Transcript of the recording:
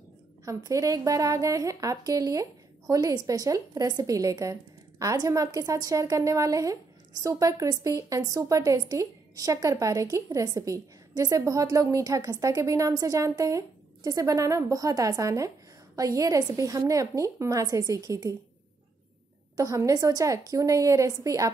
हम फिर एक बार आ गए हैं आपके लिए होली स्पेशल रेसिपी लेकर। आज हम आपके साथ शेयर करने वाले हैं super crispy and super tasty शक्कर पारे की रेसिपी, जिसे बहुत लोग मीठा खस्ता के भी नाम से जानते हैं, जिसे बनाना बहुत आसान है। और ये रेसिपी हमने अपनी माँ से सीखी थी, तो हमने सोचा क्यों नहीं ये रेसिपी आप।